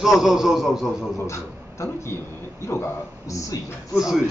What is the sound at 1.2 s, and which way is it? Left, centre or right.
Speech, left.